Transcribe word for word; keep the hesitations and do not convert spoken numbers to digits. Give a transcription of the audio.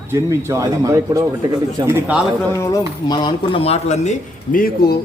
జన్మించాం. అది మన కూడా ఒక టికెట్ ఇచ్చాం. ఇది కాలక్రమంలో మనం అనుకున్న మాటలన్నీ మీకు.